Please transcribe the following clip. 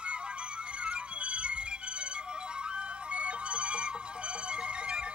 (no speech)